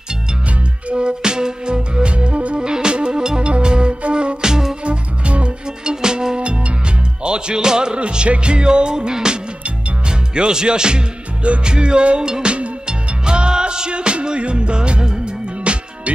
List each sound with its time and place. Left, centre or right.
0.9 s music: right
2.6 s music: right
3.4 s music: right
4.4 s music: centre
4.8 s music: right
5.9 s music: right
8.0 s music: right
10.0 s speech: right
11.6 s music: right